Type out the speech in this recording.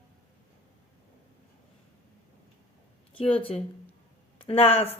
কি হয়েছে? না।